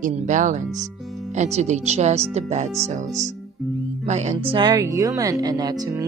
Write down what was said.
In balance and to digest the bad cells. My entire human anatomy.